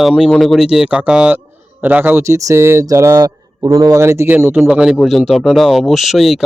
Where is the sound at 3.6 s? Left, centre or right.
Right.